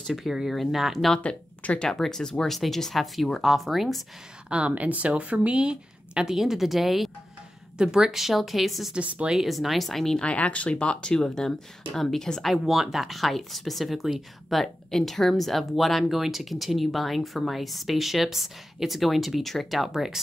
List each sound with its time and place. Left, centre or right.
0.2 s speech: centre
1.2 s speech: left
1.9 s speech: centre
4.5 s speech: right
6.2 s speech: centre
7.7 s speech: centre
8.9 s speech: right
9.3 s speech: centre
10.3 s speech: left; by 12.4 s centre
12.4 s speech: centre